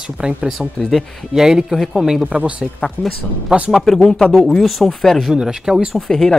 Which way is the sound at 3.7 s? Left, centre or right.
Centre.